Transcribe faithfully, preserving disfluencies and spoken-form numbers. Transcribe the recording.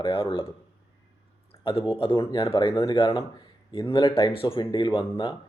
പറയാറുള്ളത്. അത് അതുകൊണ്ട് ഞാൻ പറയുന്നതിന് കാരണം, ഇന്നലെ ടൈംസ് ഓഫ് ഇന്ത്യയിൽ വന്ന.